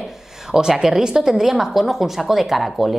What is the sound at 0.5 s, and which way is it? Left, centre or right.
Speech, centre.